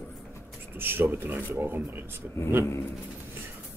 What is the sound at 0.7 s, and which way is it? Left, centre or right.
Speech, right.